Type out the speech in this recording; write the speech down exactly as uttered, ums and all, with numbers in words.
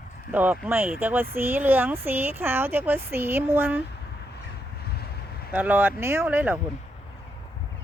ดอกไม้จักว่าสีเหลืองสีขาวจักว่าสีม่วง ตลอดแนวเลยเหรอคุณ